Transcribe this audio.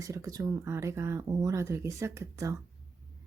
이렇게 좀 아래가 오므라들기 시작했죠.